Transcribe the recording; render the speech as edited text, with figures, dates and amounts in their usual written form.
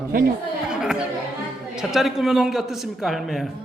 형님. 찻자리 꾸며놓은 게 어떻습니까, 할매?